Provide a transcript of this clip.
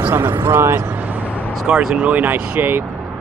On the front. This car's in really nice shape.